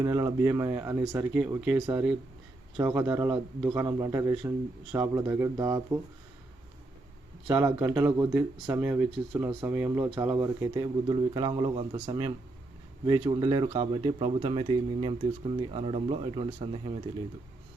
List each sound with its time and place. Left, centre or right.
0.0 s a man's voice: centre
7.5 s a man's voice: centre